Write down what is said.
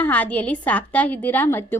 ಹಾದಿಯಲ್ಲಿ ಸಾಗ್ತಾ ಇದ್ದೀರಾ ಮತ್ತು.